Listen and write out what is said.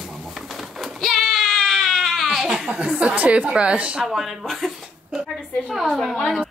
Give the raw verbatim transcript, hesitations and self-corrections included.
Yay! A toothbrush. I wanted one. Her decision was one.